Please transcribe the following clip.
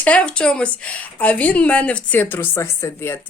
Ще в чомусь. А він в мене в цитрусах сидить.